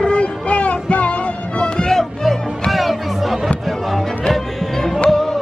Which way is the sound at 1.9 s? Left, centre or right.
Centre.